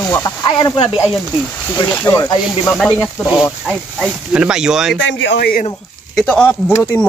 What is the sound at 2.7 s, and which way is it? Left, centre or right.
Speech, centre.